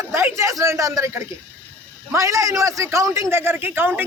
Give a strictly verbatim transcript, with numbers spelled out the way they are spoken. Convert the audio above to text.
దయచేసి రండి అందరు ఇక్కడికి, మహిళా యూనివర్సిటీ కౌంటింగ్ దగ్గరికి కౌంటింగ్.